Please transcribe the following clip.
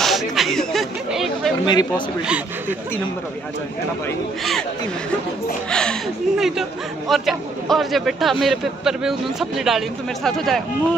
एक और मेरी पॉसिबिलिटी 33 नंबर अभी आ जाए ना भाई, 33 नंबर। नहीं तो और जब बेटा मेरे पेपर में उन्होंने सप्ली डाली तो मेरे साथ हो जाए।